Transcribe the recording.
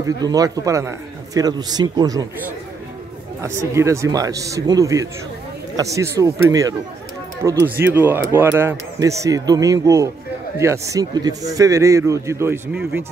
Do norte do Paraná, a feira dos cinco conjuntos. A seguir as imagens. Segundo vídeo. Assista o primeiro, produzido agora nesse domingo, dia 5 de fevereiro de 2023.